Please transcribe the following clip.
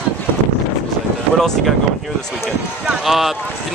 Things like that. What else you got going here this weekend?